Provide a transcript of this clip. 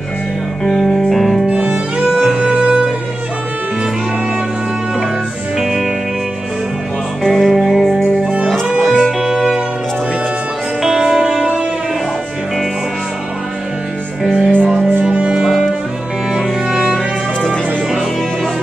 (no speech)